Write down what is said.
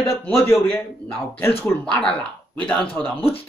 ಮೋದಿ ಅವ್ರಿಗೆ, ನಾವು ಕೆಲ್ಸಗಳು ಮಾಡಲ್ಲ, ವಿಧಾನಸೌಧ ಮುಚ್ಚ.